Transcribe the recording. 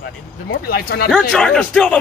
The Morbidites are not. You're trying to steal the